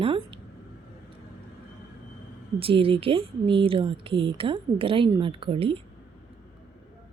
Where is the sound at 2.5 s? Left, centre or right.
Right.